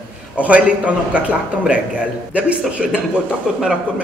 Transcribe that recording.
A hajléktalanokat láttam reggel, de biztos, hogy nem voltak ott, mert akkor